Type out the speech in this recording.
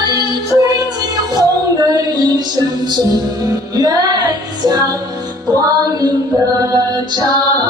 吹起红的一声去远乡，光阴的长。